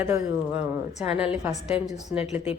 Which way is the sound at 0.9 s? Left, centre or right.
Left.